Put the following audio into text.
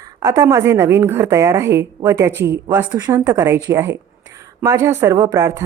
आता माझे नवीन घर तयार आहे व त्याची वास्तुशांत करायची आहे. माझ्या सर्व प्रार्थना.